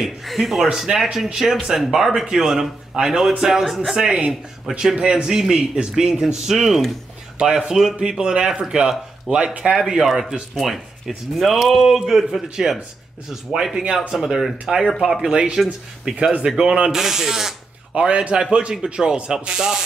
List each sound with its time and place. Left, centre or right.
0.0 s a man's voice: centre
7.3 s a man's voice: centre
16.1 s speech: centre
16.9 s a man's voice: centre
17.9 s a man's voice: right